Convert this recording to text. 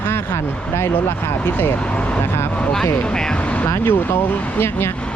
5 คันได้ลดราคาพิเศษนะครับ โอเค ร้านอยู่ตรงไหนอะ ร้านอยู่ตรงเนี่ย